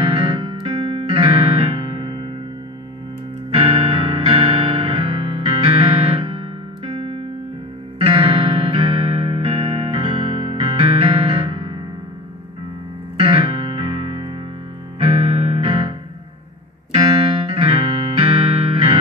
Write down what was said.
(no speech)